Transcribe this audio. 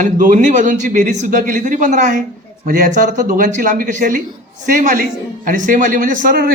आणि दोन्ही बाजूंची बेरीज सुद्धा केली तरी 15 आहे. म्हणजे याचा अर्थ दोघांची लांबी कशी आली? सेम आली. आणि सेम आली म्हणजे सरळ.